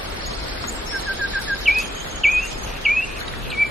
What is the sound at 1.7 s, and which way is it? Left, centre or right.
Bird vocalization, centre.